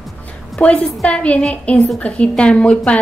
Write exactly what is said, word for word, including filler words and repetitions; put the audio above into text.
Pues esta viene en su cajita muy padre.